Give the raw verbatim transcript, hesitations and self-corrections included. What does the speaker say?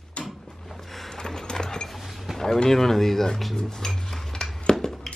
Alright, we need one of these actually.